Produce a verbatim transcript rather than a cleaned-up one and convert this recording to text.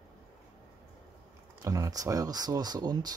Dann eine Zweier-Ressource und